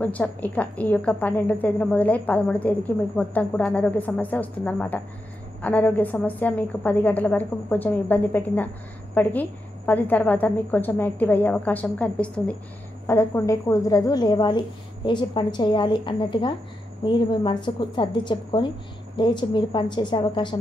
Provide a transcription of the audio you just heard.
కొంచెం ఇక ఈ యొక్క 12వ తేదీన మొదలై 13వ తేదీకి మీకు మొత్తం కూడా అనారోగ్య సమస్య వస్తుందన్నమాట. అనారోగ్య సమస్య మీకు 10 గంటల వరకు కొంచెం ఇబ్బంది పెట్టినప్పటికీ 10 తర్వాత మీకు కొంచెం యాక్టివ్ అయ్యే అవకాశం కనిపిస్తుంది. 11 కుదరదు, లేవాలి, లేచి పని చేయాలి అన్నట్టుగా మీరు మీ మనసుకు సర్ది చెప్పుకొని లేచి మీరు పని చేసే అవకాశం.